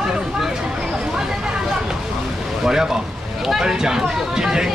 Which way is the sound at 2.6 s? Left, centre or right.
Centre.